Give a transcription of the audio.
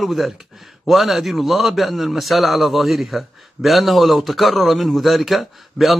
بذلك. وأنا أدين الله بأن المسألة على ظاهرها، بأنه لو تكرر منه ذلك بأن.